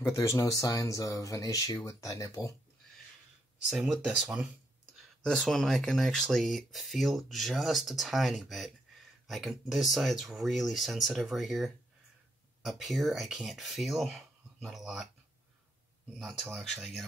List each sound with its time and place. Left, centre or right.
0.1 s speech: left
3.6 s speech: centre
4.9 s speech: centre
16.6 s speech: centre